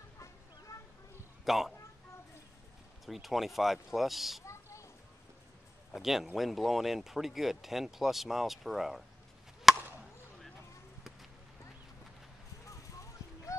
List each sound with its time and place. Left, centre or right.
0.7 s a sound: left
1.4 s a man's voice: centre
3.1 s speech: centre
5.9 s speech: centre
9.7 s chop: centre
12.6 s a sound: left